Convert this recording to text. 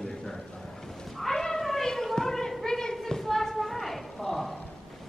I have not even ridden since last ride. Huh.